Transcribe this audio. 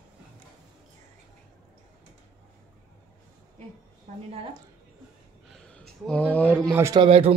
पानी डाला। और मास्टर बेडरूम।